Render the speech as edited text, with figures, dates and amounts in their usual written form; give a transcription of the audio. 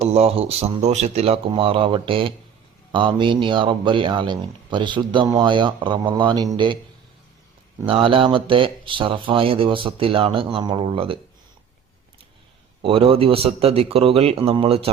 അള്ളാഹു സന്തോഷത്തിലാക്കുമാറാവട്ടെ. ആമീൻ യാ റബ്ബൽ ആലമീൻ. പരിശുദ്ധമായ റമളാനിന്റെ നാലാമത്തെ ഷറഫായ ദിവസത്തിലാണ് നമ്മളുള്ളത്. ഓരോ ദിവസത്തെ ദിക്റുകൾ നമ്മൾ